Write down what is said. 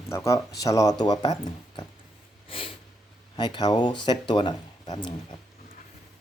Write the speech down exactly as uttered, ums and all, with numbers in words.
เราก็ชะลอตัวแป๊บหนึ่งครับ ให้เขาเซตตัวหน่อยแป๊บหนึ่งครับ